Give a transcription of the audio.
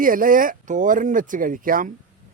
ഈ ഇലയെ തോരൻ വെച്ച് കഴിക്കാം.